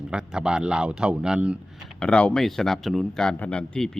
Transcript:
รัฐบาลลาวเท่านั้น เราไม่สนับสนุนการพนันที่ผิด